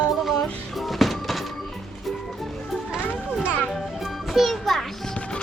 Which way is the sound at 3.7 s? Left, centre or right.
Centre.